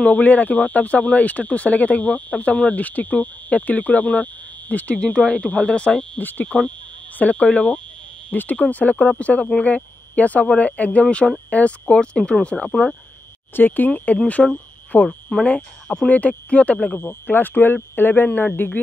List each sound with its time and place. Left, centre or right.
0.0 s speech: left
6.1 s speech: left
6.4 s speech: left
11.9 s speech: centre
13.6 s speech: left
15.0 s speech: centre
16.1 s speech: left
17.0 s speech: left